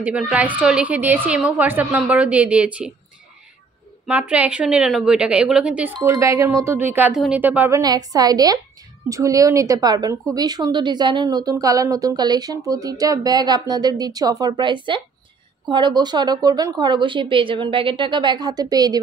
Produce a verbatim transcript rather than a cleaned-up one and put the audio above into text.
দিবেন। প্রাইসটাও লিখে দিয়েছি, ইমো হোয়াটসঅ্যাপ নাম্বারও দিয়ে দিয়েছি। মাত্র একশো নিরানব্বই টাকা। এগুলো কিন্তু স্কুল ব্যাগের মতো দুই কাঁধেও নিতে পারবেন, এক সাইডে ঝুলিয়েও নিতে পারবেন। খুবই সুন্দর ডিজাইনের নতুন কালার, নতুন কালেকশন। প্রতিটা ব্যাগ আপনাদের দিচ্ছি অফার প্রাইসে। ঘরে বসে অর্ডার করবেন, ঘরে বসেই পেয়ে যাবেন। ব্যাগের টাকা ব্যাগ হাতে পেয়ে দিবেন।